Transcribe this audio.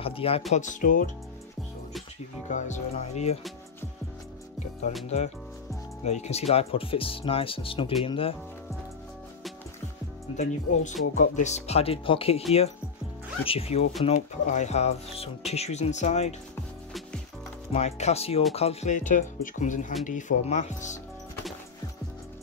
I had the iPod stored. So just to give you guys an idea, get that in there. There you can see the iPod fits nice and snugly in there. And then you've also got this padded pocket here, which if you open up, I have some tissues inside. My Casio calculator, which comes in handy for maths.